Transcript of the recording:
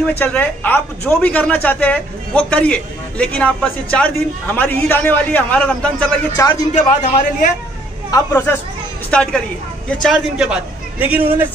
में चल रहे हैं, आप जो भी करना चाहते हैं वो करिए, लेकिन आप बस ये 4 दिन, हमारी ईद आने वाली है, हमारा रमजान चल रहा है, ये 4 दिन के बाद हमारे लिए आप प्रोसेस स्टार्ट करिए, ये 4 दिन के बाद। लेकिन उन्होंने।